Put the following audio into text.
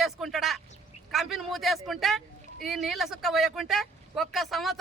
చేసుకుంటాడా? Company మూతేసుకుంటే ఈ నీళ్ళ సుక్క పోయకుంటే ఒక్క సంవత్సరం.